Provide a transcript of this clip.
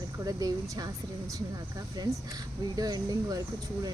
కూడా దీవించి ఆశీర్వదించుగాక. Friends, video ending వరకు చూడండి.